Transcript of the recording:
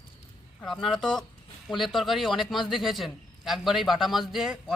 আর আপনারা তো ওলের তরকারি অনেক মাছ দিয়ে খেয়েছেন, একবার এই বাটা মাছ দিয়ে।